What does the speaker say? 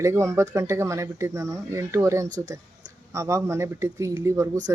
ಬೆಳಗ್ಗೆ 9 ಗಂಟೆಗೆ ಮನೆ ಬಿಟ್ಟಿದ್ದು ನಾನು, 8:30 ಅನಿಸುತ್ತೆ ಆವಾಗ ಮನೆ ಬಿಟ್ಟಿದ್ವಿ. ಇಲ್ಲಿವರೆಗೂ.